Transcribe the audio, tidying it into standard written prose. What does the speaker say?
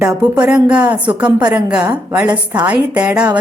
డబ్బు పరంగా, సుఖం పరంగా వాళ్ళ స్థాయి తేడా.